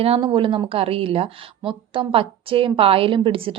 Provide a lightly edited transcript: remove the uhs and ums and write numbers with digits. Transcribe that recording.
എന്തിനാന്ന് പോലും നമുക്കറിയില്ല. മൊത്തം പച്ചയും പായലും പിടിച്ചിട്ട്.